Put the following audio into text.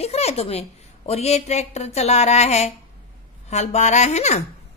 दिख रहा है तुम्हें? और ये ट्रैक्टर चला रहा है, हल बारा है ना।